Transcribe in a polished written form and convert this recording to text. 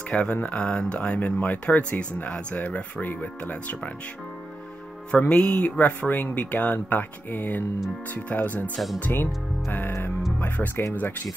Kevin, and I'm in my third season as a referee with the Leinster branch. For me, refereeing began back in 2017. My first game was actually